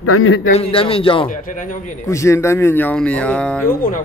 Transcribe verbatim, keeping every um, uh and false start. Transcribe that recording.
တမ်းမြင့်တမ်းတမ်းမြင့်ကျောင်း အထက်တန်းကျောင်းဖြစ်နေ ကုရှင်တမ်းမြင့်ကျောင်းနေရာ ပြိုးကုန်တာ။